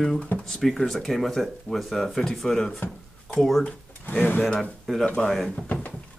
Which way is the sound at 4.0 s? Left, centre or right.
Left.